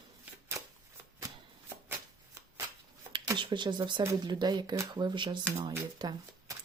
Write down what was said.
І швидше за все від людей, яких ви вже знаєте.